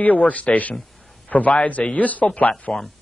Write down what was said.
Workstation provides a useful platform